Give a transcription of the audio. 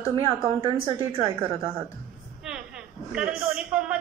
तुम्ही अकाउंटंटसाठी ट्राय करत आहात. कारण दोन्ही फर्म.